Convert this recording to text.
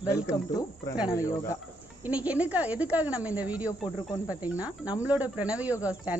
Welcome to Pranava Yoga. இன்னைக்கு எதுக்காக நம்ம இந்த வீடியோ போட்டிருக்கோம்னு பார்த்தீங்கன்னா, நம்மளோட பிரணவ யோகா.